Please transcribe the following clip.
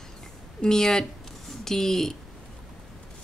Mir die